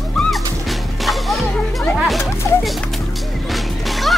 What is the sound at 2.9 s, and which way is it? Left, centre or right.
Music, centre.